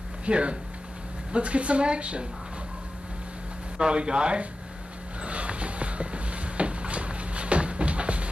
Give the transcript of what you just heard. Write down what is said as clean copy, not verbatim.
Here, let's get some action. Charlie Guy.